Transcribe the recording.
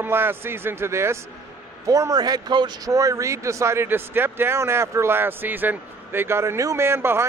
Last season to this. Former head coach Troy Reed decided to step down after last season. They got a new man behind.